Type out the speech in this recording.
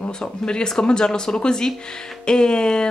Non lo so, riesco a mangiarlo solo così. E